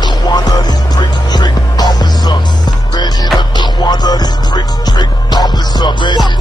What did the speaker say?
One of these brick trick officer. Ready to do one of these brick trick officer, baby.